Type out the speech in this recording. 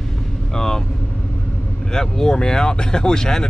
That wore me out. I wish I hadn't.